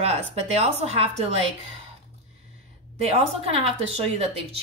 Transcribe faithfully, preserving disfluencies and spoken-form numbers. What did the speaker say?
Trust, but they also have to like, they also kind of have to show you that they've